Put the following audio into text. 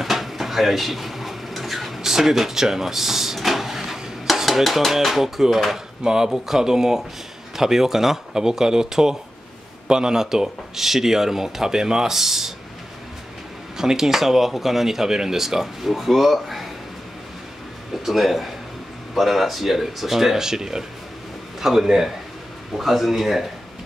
早いし。すぐできちゃいます。それとね、僕は、まあ、アボカドも食べようかな。アボカドとバナナとシリアルも食べます。カネキンさんは他何食べるんですか？僕はバナナシリアル、そしてバナナシリアル。多分ね、おかずにね。